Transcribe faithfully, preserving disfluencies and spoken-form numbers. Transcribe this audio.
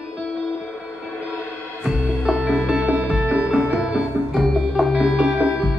(no speech)